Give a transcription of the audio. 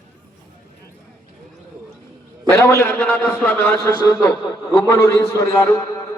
పెరవలి రంగనాథ స్వామి ఆశీస్సులతో గుమ్మనూరు ఈశ్వర్ గారు,